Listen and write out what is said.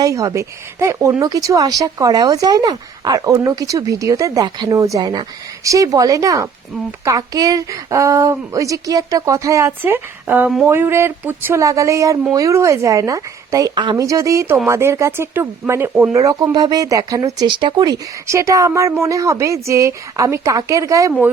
হবে। তাই অন্য কিছু আশা করাও যায় না, আর অন্য কিছু ভিডিওতে দেখানোও যায় না। সেই বলে না, কাকের ওই যে কি একটা কথায় আছে, ময়ূরের পুচ্ছ লাগালেই আর ময়ূর হয়ে যায় না। তাই আমি যদি তোমাদের কাছে একটু মানে অন্যরকমভাবে দেখানোর চেষ্টা করি, সেটা আমার মনে হবে যে আমি কাকের গায়ে ময়ূর।